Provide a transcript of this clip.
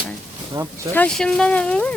Ne yapacağız? Ha şundan alalım.